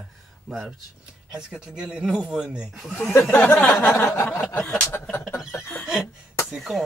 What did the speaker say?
ما عرفتش. حيت كتلقى les nouveau-nés. C'est con.